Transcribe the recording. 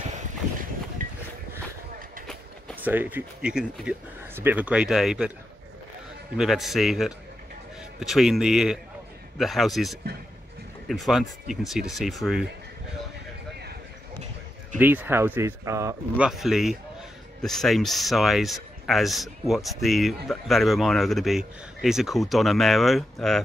So if you can, it's a bit of a grey day, but you may be able to see that between the houses in front, you can see the sea through. These houses are roughly the same size as what the Valle Romano are going to be. These are called Don Amero.